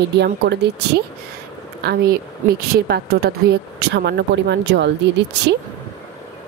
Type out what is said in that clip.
Medium করে দিচ্ছি। আমি মিক্সির পাত্রটা ধুয়ে সামান্য পরিমাণ জল দিয়ে দিচ্ছি।